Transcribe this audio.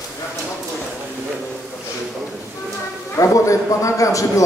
Работает по ногам Шипилов.